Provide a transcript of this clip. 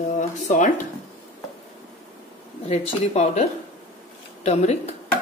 Salt, red chili powder, turmeric.